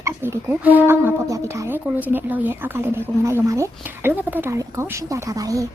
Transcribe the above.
App လေးတွေကိုအောက်မှာဖော်ပြပေးထားတယ်ကိုလိုချင်တဲ့အလုပ်ရဲ့အောက်က link တွေကိုဝင်လိုက်ရုံပါပဲ။အလုပ်နဲ့ပတ်သက်တာတွေအကုန်ရှင်းပြထားပါတယ်။